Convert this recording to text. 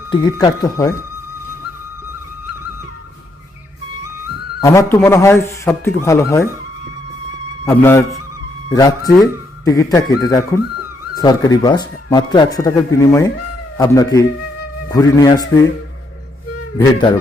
Ticket কাটতে হয়। আমার তো মনে হয় সবথেকে ভালো হয় আপনার রাত্রে টিকিটটা কেটে রাখুন। সরকারি বাস মাত্র 100 টাকার বিনিময়ে আপনাকে ঘুরিয়ে নিয়ে আসবে ভেট দ্বারকা।